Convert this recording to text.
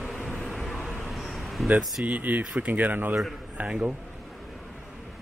Let's see if we can get another angle.